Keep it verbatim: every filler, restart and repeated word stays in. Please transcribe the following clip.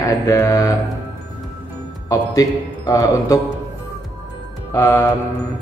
Ada optik uh, untuk um,